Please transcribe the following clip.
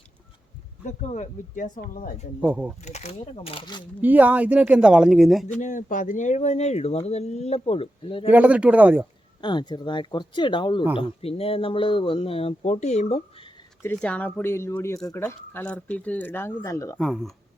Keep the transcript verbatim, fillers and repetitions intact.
ഇതൊക്കെ വ്യത്യാസമുള്ളതാ ഇതെല്ലാം. ഓഹോ. പേരൊക്കെ മറന്നു പോയി. ഈ ആ ഇതിനൊക്കെ എന്താ വളഞ്ഞു കഴിയുന്നത്? ഇതിന് പതിനേഴ് പതിനേഴ് ഇടും, അത് വല്ലപ്പോഴും. അല്ല. ഈ വെള്ളത്തിൽ ഇട്ട് കൊടുത്താൽ മതിയോ? ആ, ചെറുതായിട്ട് കുറച്ച് ഇടാവുള്ളൂ കേട്ടോ. പിന്നെ നമ്മൾ ഒന്ന് പോട്ട് ചെയ്യുമ്പോൾ ഇത്തിരി ചാണകപ്പൊടി എല്ലുപൊടിയൊക്കെ കൂടെ കലർത്തിയിട്ട് ഇടാമെങ്കിൽ നല്ലതാണ്. ആ ആ.